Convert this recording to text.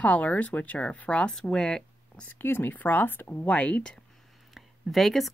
Colors, which are Frost White, Vegas.